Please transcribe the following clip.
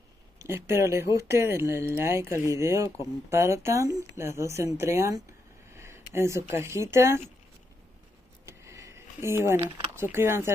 Espero les guste, denle like al video, compartan. Las dos se entregan en sus cajitas. Y bueno, suscríbanse.